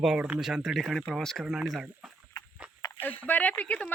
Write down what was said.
खूप आवडतं म्हणजे शांत ठिकाणी प्रवास करणं आणि झाड. बऱ्यापैकी. तुम्हाला.